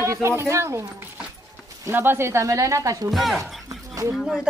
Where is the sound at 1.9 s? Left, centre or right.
Right.